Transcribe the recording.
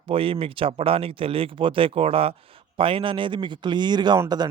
పోయి మీకు చెప్పడానికి తెలియకపోతే కూడా పైన అనేది మీకు క్లియర్గా ఉంటుందండి.